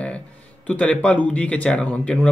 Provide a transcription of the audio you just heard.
Tutte le paludi che c'erano in pianura.